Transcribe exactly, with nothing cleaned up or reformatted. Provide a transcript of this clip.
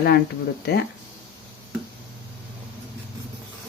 ಅಂಟ್ಬಿಡುತ್ತೆ.